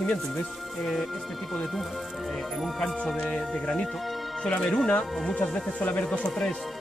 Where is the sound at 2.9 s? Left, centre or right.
Left.